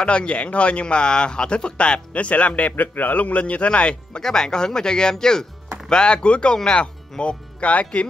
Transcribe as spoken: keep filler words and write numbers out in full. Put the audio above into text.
Đơn giản thôi nhưng mà họ thích phức tạp nên sẽ làm đẹp rực rỡ lung linh như thế này. Mà các bạn có hứng mà chơi game chứ. Và cuối cùng nào, một cái kiếm.